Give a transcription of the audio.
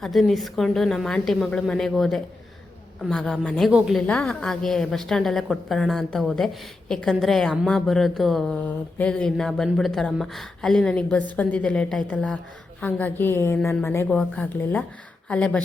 ಅದನ್ನ ಇಸ್ಕೊಂಡು ನಮ್ಮ ಆಂಟಿ ಮಗಳು ಮನೆಗೆ ಹೋದೆ. ಮಗ ಮನೆಗೆ ಹೋಗಲಿಲ್ಲ, ಹಾಗೆ ಬಸ್ ಸ್ಟ್ಯಾಂಡಲ್ಲೇ ಕೊಟ್ಟು ಬರೋಣ ಅಂತ ಹೋದೆ. ಏಕೆಂದರೆ ಅಮ್ಮ ಬರೋದು ಬೇಗ, ಇನ್ನು ಬಂದ್ಬಿಡ್ತಾರಮ್ಮ. ಅಲ್ಲಿ ನನಗೆ ಬಸ್ ಬಂದಿದ್ದೆ ಲೇಟ್ ಆಯ್ತಲ್ಲ, ಹಾಗಾಗಿ ನಾನು ಮನೆಗೆ ಹೋಗೋಕ್ಕಾಗಲಿಲ್ಲ. ಅಲ್ಲೇ ಬಸ್.